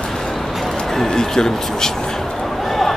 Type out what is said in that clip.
İlk yarı bitiyor şimdi.